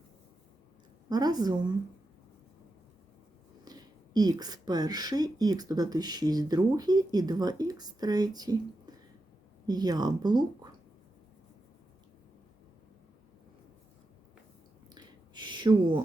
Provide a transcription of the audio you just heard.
Разом. Х перший, х додати 6 другий і 2х третій. Яблук, що